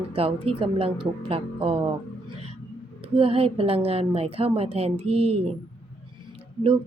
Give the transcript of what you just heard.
เก่าที่กำลังถูกผลักออก เพื่อให้พลังงานใหม่เข้ามาแทนที่ ลูก